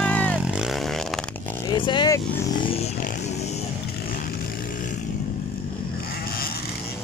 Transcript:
Isik.